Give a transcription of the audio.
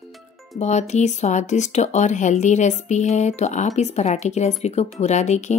बहुत ही स्वादिष्ट और हेल्दी रेसिपी है, तो आप इस पराठे की रेसिपी को पूरा देखें।